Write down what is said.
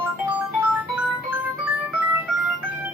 (no speech)